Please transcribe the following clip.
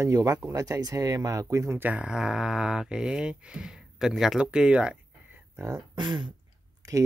Nhiều bác cũng đã chạy xe mà quên không trả cái cần gạt lốc kê lại. Đó. Thì.